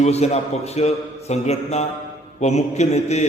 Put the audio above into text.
शिवसेना पक्ष, संघटना व मुख्य नेते.